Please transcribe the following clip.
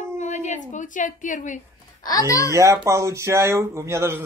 Молодец, получает первый. И я получаю, у меня даже